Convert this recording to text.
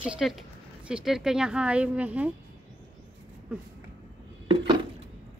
Sister के यहाँ आए हुए हैं।